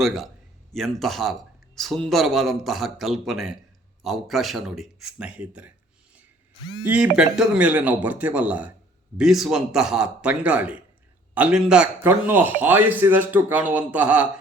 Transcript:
ಎಂತಹ ಸುಂದರವಾದಂತಹ ಕಲ್ಪನೆ, ಅವಕಾಶ ನೋಡಿ ಸ್ನೇಹಿತರೆ. ಈ ಬೆಟ್ಟದ ಮೇಲೆ ನಾವು ಬರ್ತೇವಲ್ಲ, ಬೀಸುವಂತಹ ತಂಗಾಳಿ, ಅಲ್ಲಿಂದ ಕಣ್ಣು ಹಾಯಿಸಿದಷ್ಟು ಕಾಣುವಂತಹ.